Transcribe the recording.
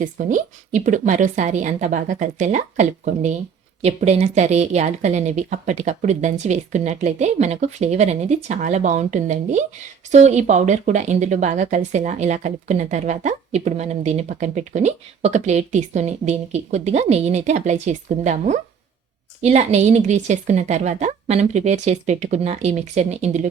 చేసుకొని ఇప్పుడు మరోసారి అంతా బాగా కలిసేలా కలుపుకోండి. ఎప్పుడైనా సరే యాలకులు అనేవి అప్పటికప్పుడు దంచి వేసుకున్నట్లయితే మనకు ఫ్లేవర్ అనేది చాలా బాగుంటుందండి. సో ఈ పౌడర్ కూడా ఇందులో బాగా కలిసేలా ఇలా కలుపుకున్న తర్వాత ఇప్పుడు మనం దీన్ని పక్కన పెట్టుకొని ఒక ప్లేట్ తీసుకొని దీనికి కొద్దిగా నెయ్యినైతే అప్లై చేసుకుందాము. ఇలా నెయ్యిని గ్రీజ్ చేసుకున్న తర్వాత మనం ప్రిపేర్ చేసి పెట్టుకున్న ఈ మిక్చర్ని ఇందులో